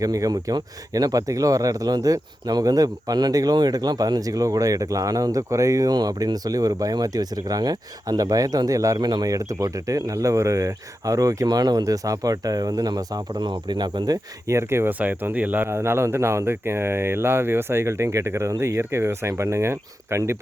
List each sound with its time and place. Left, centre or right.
0.0 s speech: right
5.9 s speech: right
9.0 s speech: right
9.3 s speech: right
11.4 s speech: right
13.4 s speech: right
14.4 s speech: right
14.9 s speech: right
15.7 s speech: right